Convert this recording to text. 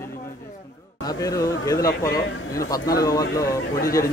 నా పేరు గేదెల అప్పారావు. నేను 14వ వార్డులో పోటీ చేయడం.